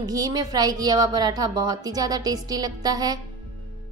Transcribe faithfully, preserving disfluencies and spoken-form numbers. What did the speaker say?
घी में फ्राई किया हुआ पराठा बहुत ही ज़्यादा टेस्टी लगता है।